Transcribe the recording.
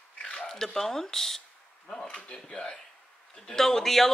The bones? No, the dead guy. The yellow.